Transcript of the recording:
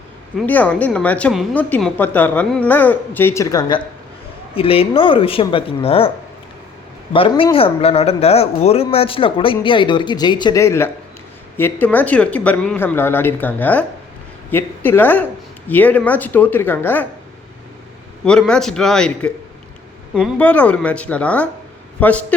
India வந்து இந்த மேட்சை 336 ரன்னில் ஜெயிச்சிருக்காங்க. இதில் என்ன ஒரு விஷயம் பார்த்திங்கன்னா, பர்மிங்ஹாமில் நடந்த ஒரு மேட்ச்சில் கூட இந்தியா இது வரைக்கும் ஜெயிச்சதே இல்லை. 8 மேட்ச் இது வரைக்கும் பர்மிங்ஹாமில் விளையாடிருக்காங்க. 8ல் 7 மேட்ச் தோற்றுருக்காங்க, ஒரு மேட்ச் ட்ரா ஆயிருக்கு. 9வது மேட்ச்சில் தான் ஃபஸ்ட்டு.